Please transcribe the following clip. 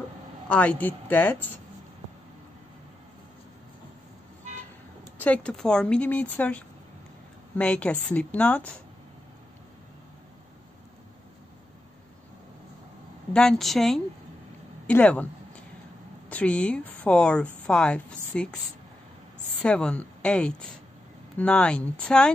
I did that. Take the 4 millimeter, make a slip knot, then chain 11, 3, 4, 5, 6, 7, 8, 9, 10.